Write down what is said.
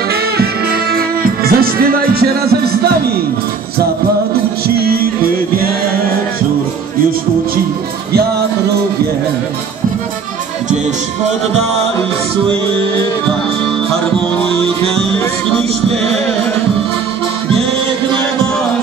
Zaśpiewajcie razem z nami. Zapadł cichy wieczór, już ucichł wiatru wiew. Gdzieś w oddali słychać harmonii tęskny śpiew. Biegnę do